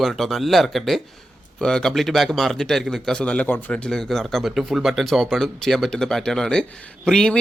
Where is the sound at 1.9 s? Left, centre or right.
Centre.